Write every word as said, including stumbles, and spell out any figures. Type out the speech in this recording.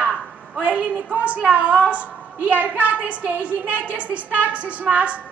Ο ελληνικός λαός, οι εργάτες και οι γυναίκες της τάξης μας.